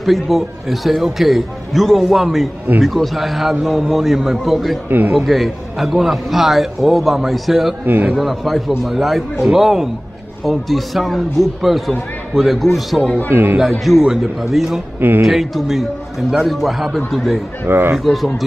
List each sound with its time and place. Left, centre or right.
0.0 s a man's voice: centre
4.8 s a man's voice: right
5.1 s a man's voice: centre
13.3 s a man's voice: right
13.7 s a man's voice: centre
15.0 s speech: right
15.2 s a man's voice: centre
17.6 s a man's voice: right
17.9 s a man's voice: centre